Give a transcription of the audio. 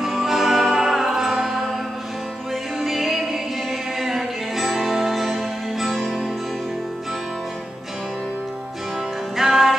Are, will you meet me here again? I'm not.